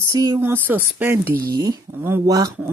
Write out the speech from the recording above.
Tí wọ́n suspend yìí, wọ́n wá.